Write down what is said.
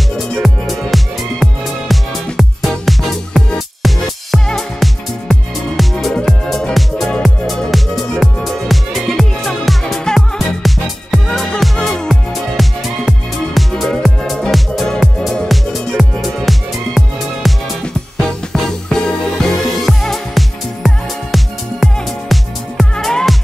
If you need somebody to love.